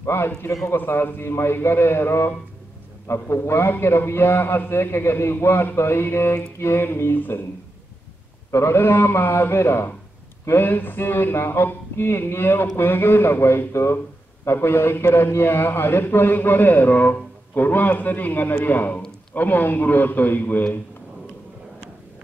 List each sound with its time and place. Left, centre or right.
0.0 s a man's voice: left
3.1 s a man's voice: left
3.4 s a man's voice: left
8.5 s a man's voice: left
8.7 s a man's voice: left
10.5 s a man's voice: left